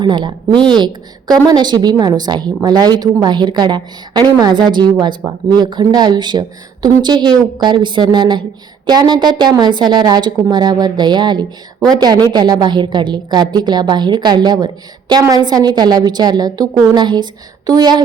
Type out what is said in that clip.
म्हणाला, मी एक कमनशिबी माणूस आहे. मला इथून बाहेर काढा आणि माझा जीव वाचवा. मी अखंड आयुष्य तुमचे हे उपकार विसरणार नाही. त्यानंतर त्या माणसाला राजकुमारावर दया आली व त्याने त्याला बाहेर काढले. कार्तिकला बाहेर काढल्यावर त्या माणसाने त्याला विचारलं, तू कोण आहेस? तू या